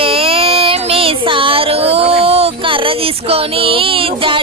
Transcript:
మీ sir కర్ర తీసుకొని.